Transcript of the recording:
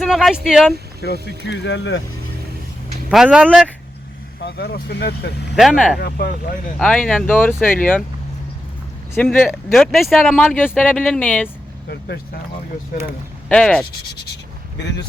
Kaç diyorsun? Kilosu 250. Pazarlık. Pazarlık sünnettir. Değil mi? Yaparız aynen. Aynen, doğru söylüyorsun. Şimdi 4-5 tane mal gösterebilir miyiz? 4-5 tane mal gösterelim. Evet. Birinci.